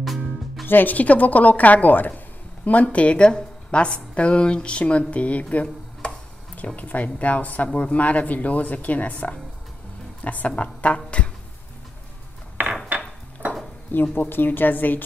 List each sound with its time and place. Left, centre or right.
0.0 s music: centre
0.7 s a woman's voice: left
12.6 s a sound: right
13.9 s speech: left